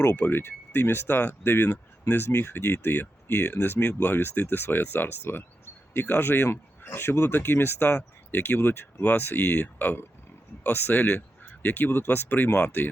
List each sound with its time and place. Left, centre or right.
0.2 s speech: left